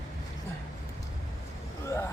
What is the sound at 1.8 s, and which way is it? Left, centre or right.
Vehicle, centre.